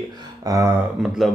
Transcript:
मतलब।